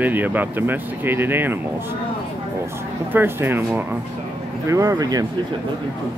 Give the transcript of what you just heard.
Video about domesticated animals. The first animal, if we were again, please look into.